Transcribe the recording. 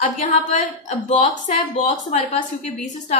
अब यहाँ पर बॉक्स है, बॉक्स हमारे पास क्योंकि बी से स्टार्ट।